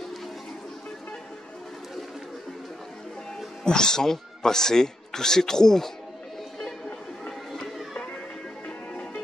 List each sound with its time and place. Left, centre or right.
3.6 s a man's voice: centre
8.6 s music: left